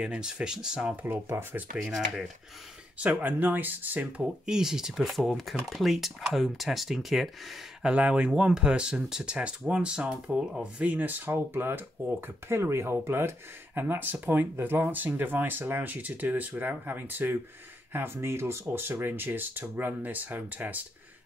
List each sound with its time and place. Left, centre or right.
0.0 s speech: centre
3.0 s speech: right
4.2 s speech: centre
7.8 s speech: centre